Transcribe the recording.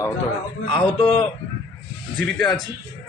আহত জীবিত আছে।